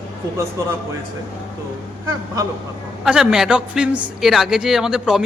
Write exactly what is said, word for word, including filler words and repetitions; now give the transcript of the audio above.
Focus করা হয়েছে। তো হ্যাঁ, ভালো performance। আচ্ছা, ম্যাডক ফিল্মস এর আগে যে আমাদের প্রমিস।